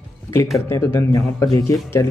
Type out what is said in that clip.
Click करते हैं तो then यहाँ पर देखिए क्या।